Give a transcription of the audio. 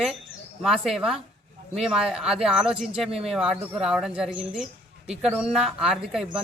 మా సేవ. మేము అది ఆలోచించే మేము ఈ వార్డుకు రావడం జరిగింది. ఇక్కడ ఉన్న ఆర్థిక ఇబ్బంది.